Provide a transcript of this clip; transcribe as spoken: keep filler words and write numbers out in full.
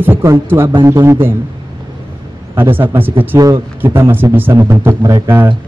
Difficult to abandon them. Pada saat masih kecil, kita masih bisa membentuk mereka.